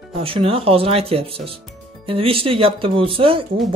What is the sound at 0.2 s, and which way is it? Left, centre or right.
Speech, right.